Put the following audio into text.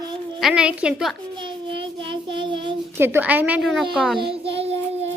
อันไหนเขียนตัว ไอแม่ดูหน่อยก่อน